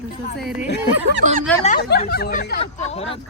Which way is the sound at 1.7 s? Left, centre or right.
Left.